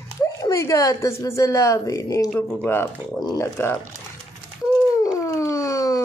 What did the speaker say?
Ay, may gatas pa sa labi. Ni yung gwapo-gwapo ko ni Nakap.